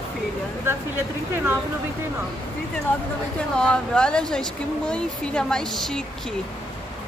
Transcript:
Filha. O da filha é R$ 39,99. R$ 39,99. Olha, gente, que mãe e filha mais chique.